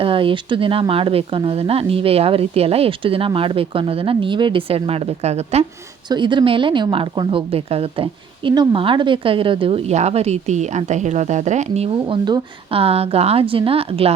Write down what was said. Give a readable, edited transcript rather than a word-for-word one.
ಎಷ್ಟು ದಿನ ಮಾಡಬೇಕು ಅನ್ನೋದನ್ನು ನೀವೇ, ಯಾವ ರೀತಿ ಅಲ್ಲ, ಎಷ್ಟು ದಿನ ಮಾಡಬೇಕು ಅನ್ನೋದನ್ನು ನೀವೇ ಡಿಸೈಡ್ ಮಾಡಬೇಕಾಗುತ್ತೆ. ಸೊ ಇದ್ರ ಮೇಲೆ ನೀವು ಮಾಡ್ಕೊಂಡು ಹೋಗಬೇಕಾಗುತ್ತೆ. ಇನ್ನು ಮಾಡಬೇಕಾಗಿರೋದು ಯಾವ ರೀತಿ ಅಂತ ಹೇಳೋದಾದರೆ, ನೀವು ಒಂದು ಗಾಜಿನ ಗ್ಲಾಸ್.